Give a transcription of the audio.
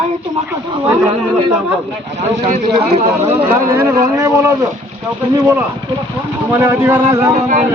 साहेब, wrong नाही बोलायचं, तुम्ही बोला, तुम्हाला अधिकार नाही साहेब.